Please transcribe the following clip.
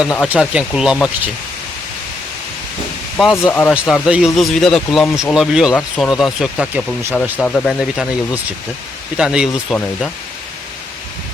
Açarken kullanmak için. Bazı araçlarda yıldız vida da kullanmış olabiliyorlar. Sonradan sök tak yapılmış araçlarda bende bir tane yıldız çıktı. Bir tane de yıldız tornavida.